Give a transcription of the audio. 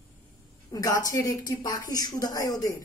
গাছের একটি পাখি শুধায় ওদের।